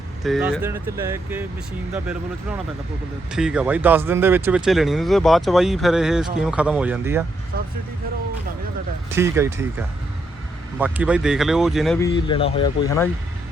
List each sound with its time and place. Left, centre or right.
0.2 s speech: centre
3.3 s speech: centre
7.5 s speech: right
9.1 s speech: centre
12.3 s speech: centre